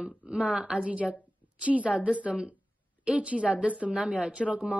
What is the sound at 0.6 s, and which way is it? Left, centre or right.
Speech, centre.